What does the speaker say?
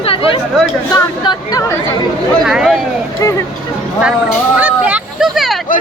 বাগদত্তা হয়ে যাবে। Back to back.